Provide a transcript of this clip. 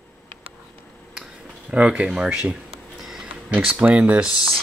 Okay, Marshy. I'm gonna explain this